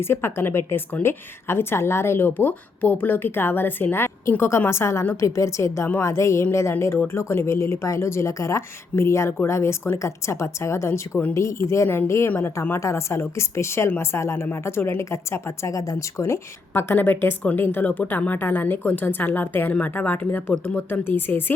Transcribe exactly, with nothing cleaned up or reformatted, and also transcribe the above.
పక్కన పెట్టేసుకోండి. అవి చల్లారేలోపు పోపులోకి కావలసిన ఇంకొక మసాలాను ప్రిపేర్ చేద్దాము. అదే ఏం లేదండి, రోట్లో కొన్ని వెల్లుల్లిపాయలు, జీలకర్ర, మిరియాలు కూడా వేసుకొని కచ్చా పచ్చగా దంచుకోండి. ఇదేనండి మన టమాటా రసాలోకి స్పెషల్ మసాలా అన్నమాట. చూడండి, కచ్చా పచ్చగా దంచుకొని పక్కన పెట్టేసుకోండి. ఇంతలోపు టమాటాలన్నీ కొంచెం చల్లారుతాయి అనమాట. వాటి మీద పొట్టు మొత్తం తీసేసి.